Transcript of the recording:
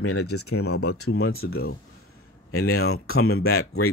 Man that just came out about 2 months ago, and now coming back right.